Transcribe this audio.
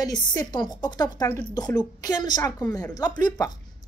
لي septembre octobre تعاودوا تدخلوا كامل شعركم مهرود la plupart.